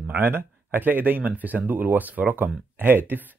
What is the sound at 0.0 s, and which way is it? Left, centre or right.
Speech, right.